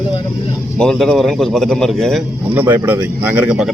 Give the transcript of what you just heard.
முதல் தடவை வரேன்னு கொஞ்சம் பதட்டமாக இருக்கு. ஒன்றும் பயப்படாதீங்க, நாங்கள் இருக்க பக்கத்துல.